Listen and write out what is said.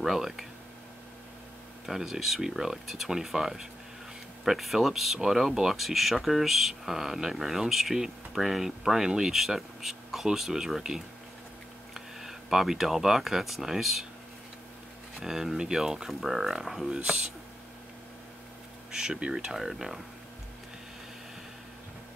Relic. That is a sweet relic to 25. Brett Phillips, auto, Biloxi Shuckers, Nightmare on Elm Street. Brian Leach, that's close to his rookie. Bobby Dalbec, that's nice. And Miguel Cabrera, who should be retired now.